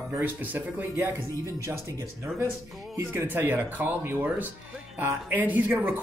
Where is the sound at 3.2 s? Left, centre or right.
Right.